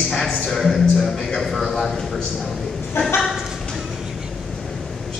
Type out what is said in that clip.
Hats to make up for a lack of personality.